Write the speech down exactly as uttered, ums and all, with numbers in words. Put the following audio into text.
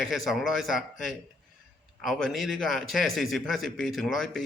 แค่สองร้อยสัก เอาแบบนี้ดีกว่าแช่สี่สิบห้าสิบปีถึงร้อยปี